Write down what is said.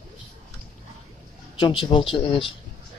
John Travolta it is.